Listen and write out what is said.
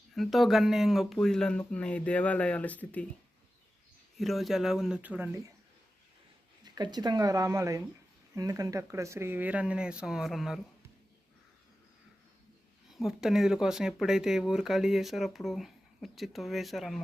ఎంతో గణనీయంగా పూజలు అందుకున్న ఈ దేవాలయాల స్థితి ఈరోజు ఎలా ఉందో చూడండి. ఇది ఖచ్చితంగా రామాలయం, ఎందుకంటే అక్కడ శ్రీ వీరాంజనేయ స్వామి వారు ఉన్నారు. గుప్త నిధుల కోసం ఎప్పుడైతే ఊరు ఖాళీ చేశారో అప్పుడు వచ్చి తవ్వేశారన్నమాట.